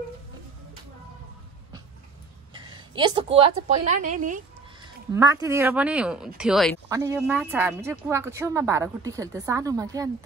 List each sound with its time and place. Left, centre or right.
2.5 s a woman's voice: centre
5.1 s a woman's voice: centre